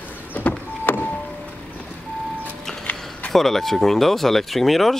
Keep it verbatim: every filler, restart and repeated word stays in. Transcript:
Four electric windows, electric mirrors.